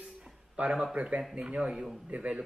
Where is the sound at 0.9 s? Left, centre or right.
Right.